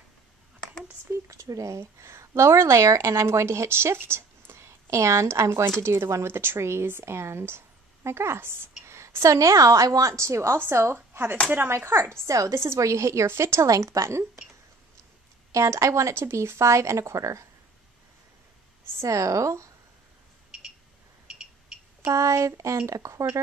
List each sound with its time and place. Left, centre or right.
1.2 s a woman's voice: right
12.4 s a woman's voice: right
13.7 s a woman's voice: right
19.0 s a woman's voice: right
21.3 s a sound: centre
22.1 s a woman's voice: right